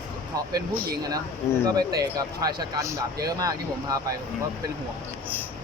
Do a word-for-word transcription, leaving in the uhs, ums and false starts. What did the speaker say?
เป็นผู้หญิงอะนะ อืม ก็ไปเตะกับชายฉกรรจ์แบบเยอะมากที่ผมพาไปผมก็เป็นห่วง